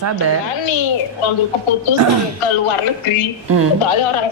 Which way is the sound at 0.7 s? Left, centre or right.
Left.